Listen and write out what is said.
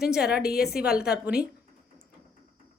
ప్రశ్నించారా DSC వాళ్ళ తరపుని?